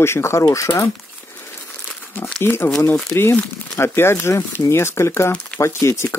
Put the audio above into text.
Очень хорошая. И внутри, опять же, несколько пакетиков.